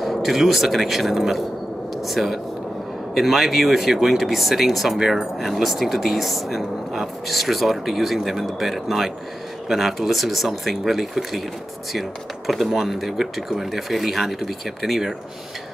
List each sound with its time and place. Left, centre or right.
0.0 s speech: centre